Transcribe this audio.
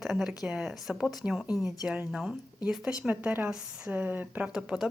Energię sobotnią i niedzielną. Jesteśmy teraz prawdopodobnie.